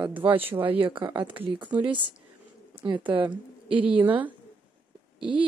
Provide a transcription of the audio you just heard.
Два человека откликнулись. Это Ирина и